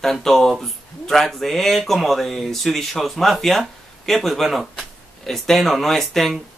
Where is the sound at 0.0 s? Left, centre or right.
Centre.